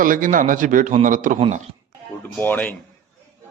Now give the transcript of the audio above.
आलं की नानाची भेट होणार तर होणार. Good morning.